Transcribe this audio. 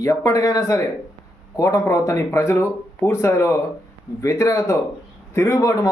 ఎప్పటికైనా సరే కూటమి ప్రభుత్వాన్ని ప్రజలు పూర్తి స్థాయిలో వ్యతిరేకత తిరుగుబాటు.